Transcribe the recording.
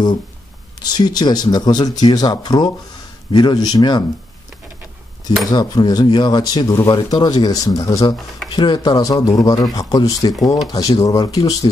스위치가 있습니다. 그것을 뒤에서 앞으로 밀어주시면, 뒤에서 앞으로 밀어주시면 이와 같이 노루발이 떨어지게 됐습니다. 그래서 필요에 따라서 노루발을 바꿔줄 수도 있고 다시 노루발을 끼울 수도.